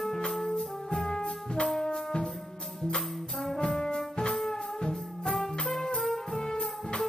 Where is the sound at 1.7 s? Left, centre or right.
Left.